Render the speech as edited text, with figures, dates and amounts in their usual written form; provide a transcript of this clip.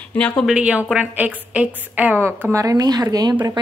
Ini aku beli yang ukuran XXL. Kemarin nih harganya berapa?